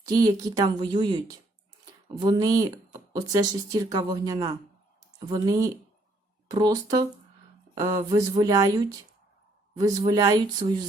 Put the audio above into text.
Ті, які там воюють, вони, оце шестірка вогняна, вони просто визволяють свою.